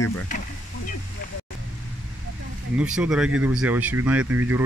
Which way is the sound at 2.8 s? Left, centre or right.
Centre.